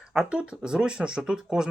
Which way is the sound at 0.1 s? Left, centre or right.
Centre.